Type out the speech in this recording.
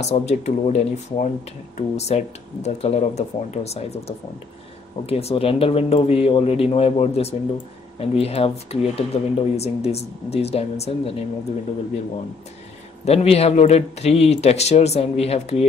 Object to load any font to set the color of the font or size of the font. Okay, so RenderWindow, we already know about this window, and we have created the window using these dimensions. The name of the window will be 1. Then we have loaded three textures and we have